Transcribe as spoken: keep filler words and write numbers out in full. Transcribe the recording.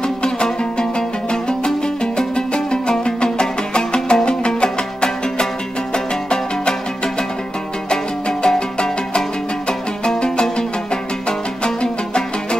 (no speech)